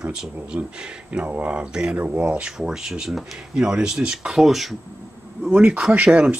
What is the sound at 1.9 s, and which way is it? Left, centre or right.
Speech, right.